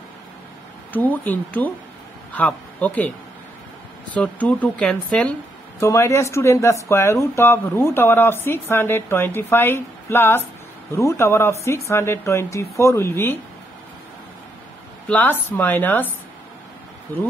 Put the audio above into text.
2 into half. Okay, so 2 to cancel. So my dear student, the square root of root over of 625 plus root over of 624 will be plus minus root.